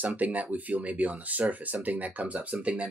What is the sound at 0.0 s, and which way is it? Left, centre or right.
Speech, right.